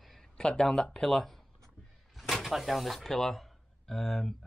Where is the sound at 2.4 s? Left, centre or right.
Centre.